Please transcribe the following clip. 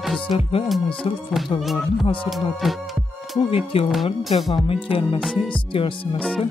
Güzel ve en özel fotolarını hazırladı. Bu videoların devamı gelmesini istiyorsunuzsa.